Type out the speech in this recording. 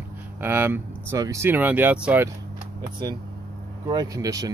So if you've seen around the outside, it's in great condition.